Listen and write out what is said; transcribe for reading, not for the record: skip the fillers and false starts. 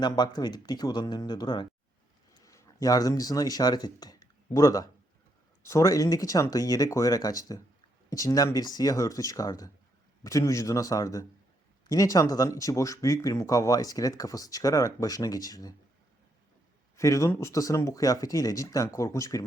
Baktı ve dipteki odanın önünde durarak yardımcısına işaret etti. "Burada." Sonra elindeki çantayı yere koyarak açtı. İçinden bir siyah örtü çıkardı. Bütün vücuduna sardı. Yine çantadan içi boş büyük bir mukavva iskelet kafası çıkararak başına geçirdi. Feridun ustasının bu kıyafetiyle cidden korkunç bir